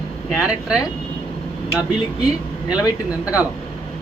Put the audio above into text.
క్యారెక్టరే నబీల్కి నిలబెట్టింది ఎంతకాలం.